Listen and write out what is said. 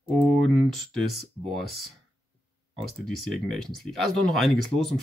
Und das war's aus der diesjährigen Nations League. Also doch noch einiges los und